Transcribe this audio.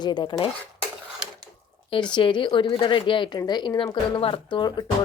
ചെയ്തേക്കണേ. എരിശ്ശേരി ഒരുവിധം റെഡി ആയിട്ടുണ്ട്. ഇനി നമുക്കിതൊന്ന് വറുത്ത് ഇട്ട്.